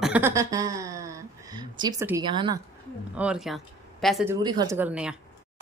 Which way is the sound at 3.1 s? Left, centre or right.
Centre.